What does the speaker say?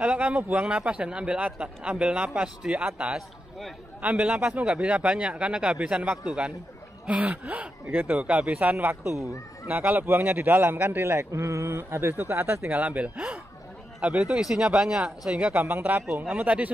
Kalau kamu buang napas dan ambil napas di atas, ambil napasmu nggak bisa banyak karena kehabisan waktu kan. Gitu, kehabisan waktu. Nah, kalau buangnya di dalam kan rileks. Habis itu ke atas tinggal ambil. Habis itu isinya banyak sehingga gampang terapung. Kamu tadi